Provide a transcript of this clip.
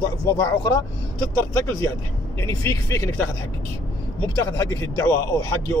وضع أخرى تضطر تثقل زيادة. يعني فيك انك تاخذ حقك، مو بتاخذ حقك الدعوة أو حقي.